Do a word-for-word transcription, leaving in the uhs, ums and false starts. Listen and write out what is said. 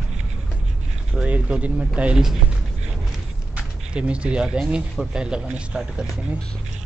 तो एक दो दिन में टाइल के मिस्त्री आ जाएंगे और टाइल लगाने स्टार्ट कर देंगे।